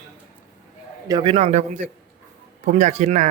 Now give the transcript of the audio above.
เดี๋ยวพี่น้องเดี๋ยวผมอยากเห็นหน้า